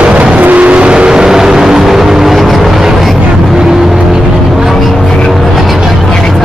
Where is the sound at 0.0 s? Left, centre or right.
Right; by 4.2 s centre.